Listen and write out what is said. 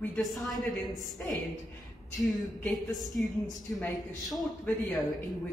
We decided instead to get the students to make a short video in which